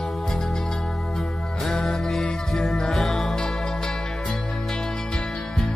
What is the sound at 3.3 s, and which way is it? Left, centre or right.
Music, centre.